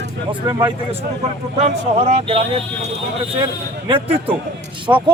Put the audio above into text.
মুসলিম ভাই থেকে শুরু করে টোটাল শহরা গ্রামের তৃণমূল কংগ্রেসের নেতৃত্ব সকল।